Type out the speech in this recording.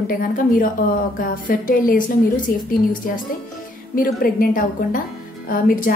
ఉంటే కనుక మీరు ఒక ఫెర్టైల్ డేస్లో మీరు సేఫ్టీని యూస్ చేస్తే మీరు ప్రెగ్నెంట్ అవ్వకుండా మీరు.